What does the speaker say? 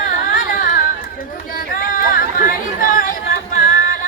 मुलगा मारितोय बापाला.